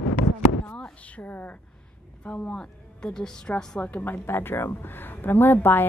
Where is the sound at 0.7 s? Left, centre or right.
Left.